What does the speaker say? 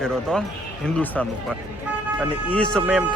કર્યો હતો હિન્દુસ્તાન ઉપર. અને એ સમયે એમ.